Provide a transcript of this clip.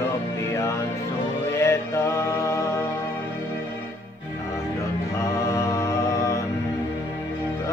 Pian suljetaan. Tahdothan.